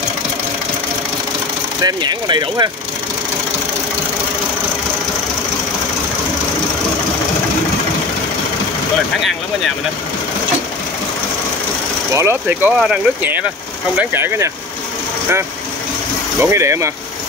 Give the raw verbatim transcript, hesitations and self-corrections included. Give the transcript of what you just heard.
Tem nhãn còn đầy đủ ha. Con này thắng ăn lắm cả nhà mình đây. Vỏ lớp thì có răng nước nhẹ thôi, không đáng kể cả nhà ha. Gỗ nghĩa địa mà.